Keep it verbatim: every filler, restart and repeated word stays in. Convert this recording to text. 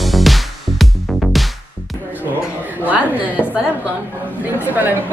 Co? Ładny, z palemką. Drink z palemką.